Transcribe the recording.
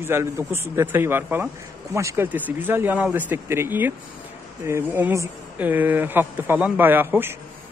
Güzel bir dokusu detayı var falan. Kumaş kalitesi güzel. Yanal destekleri iyi. Bu omuz hattı falan bayağı hoş.